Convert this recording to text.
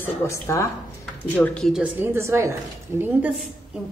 Você gostar de orquídeas lindas, vai lá. Lindas.